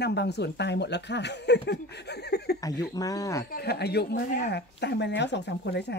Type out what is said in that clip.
นำบางส่วนตายหมดแล้วค่ะ อายุมาก อายุมาก ตายมาแล้วสองสามคนเลยจ้ะ